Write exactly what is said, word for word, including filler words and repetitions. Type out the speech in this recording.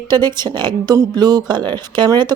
এটা দেখছেন, একদম ব্লু কালার। ক্যামেরায় তো।